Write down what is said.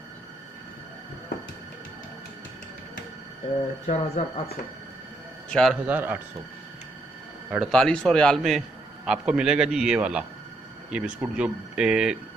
4800। 4800। 4800 रियाल में आपको मिलेगा जी ये वाला, ये बिस्कुट जो।